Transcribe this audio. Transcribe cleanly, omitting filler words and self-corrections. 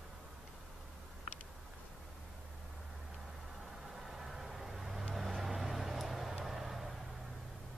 (no speech)